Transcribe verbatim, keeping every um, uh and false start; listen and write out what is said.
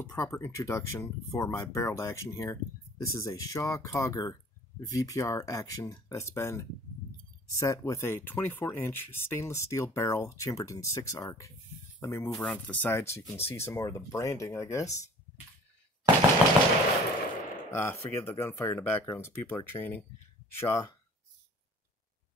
Proper introduction for my barreled action here. This is a Shaw Cogger V P R action that's been set with a twenty-four inch stainless steel barrel chambered in six arc. Let me move around to the side so you can see some more of the branding, I guess. Uh, forgive the gunfire in the background, so people are training. Shaw.